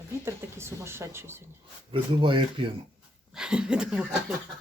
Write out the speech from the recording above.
Вітер такий сумасшедший сьогодні. Видуває пену. Видуває.